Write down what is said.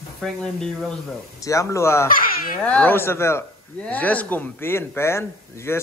Franklin D. Roosevelt. Siam lua. Yes. Roosevelt. Yes. US kumpi in pen, US.